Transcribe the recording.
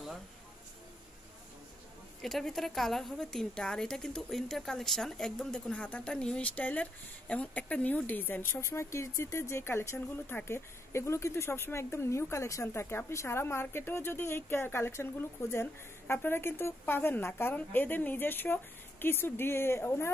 এটার ভিতরে কালার হবে তিনটা। আর এটা কিন্তু উইন্টার কালেকশন একদম। দেখুন হাতাটা নিউ স্টাইলের এবং একটা নিউ ডিজাইন। সবসময় কিরজিতে যে কালেকশনগুলো থাকে এগুলো কিন্তু সবসময় একদম নিউ কালেকশন থাকে। আপনি সারা মার্কেটেও যদি এই কালেকশনগুলো খোঁজেন আপনারা কিন্তু পাবেন না, কারণ এদের নিজস্ব কিছু দিয়ে ওনারা।